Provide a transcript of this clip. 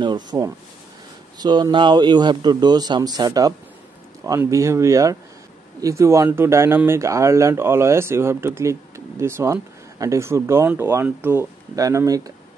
Your phone. So now you have to do some setup on behavior. If you want to dynamic island always, you have to click this one, and if you don't want to dynamic